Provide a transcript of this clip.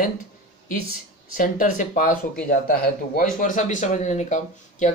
Length इस centre से पास होके जाता है। तो वॉइस वर्सा भी समझ लेने का कि।